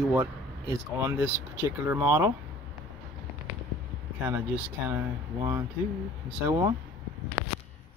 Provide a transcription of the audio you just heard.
What is on this particular model. Kind of just 1, 2, and so on.